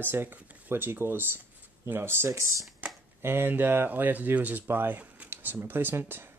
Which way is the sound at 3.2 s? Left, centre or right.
Right.